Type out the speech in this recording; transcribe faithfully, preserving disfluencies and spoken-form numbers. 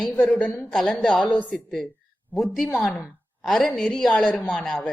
அனைவருடனும் கலந்து ஆலோசித்து புத்திமானும் அறநெறியாளருமான அவர்.